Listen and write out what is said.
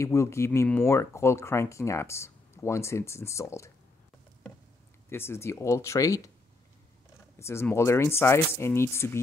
It will give me more cold cranking apps once it's installed. This is the old tray. It's smaller in size and needs to be